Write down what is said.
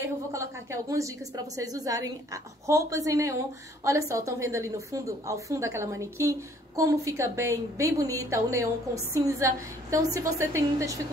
Eu vou colocar aqui algumas dicas para vocês usarem roupas em neon. Olha só, estão vendo ali no fundo, ao fundo daquela manequim, como fica bem, bem bonita o neon com cinza. Então, se você tem muita dificuldade